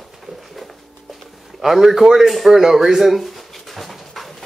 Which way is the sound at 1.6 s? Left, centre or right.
Centre.